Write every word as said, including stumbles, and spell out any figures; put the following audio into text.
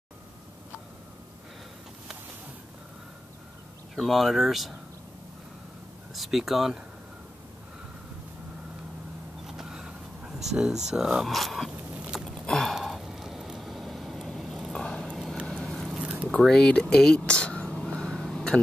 Your monitors, Speakon. This is um, grade eight.